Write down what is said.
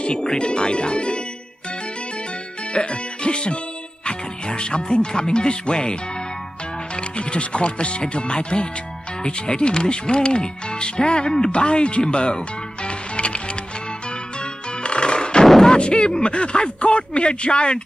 Secret hideout. Listen, I can hear something coming this way. It has caught the scent of my bait. It's heading this way. Stand by, Jimbo. Got him! I've caught me a giant.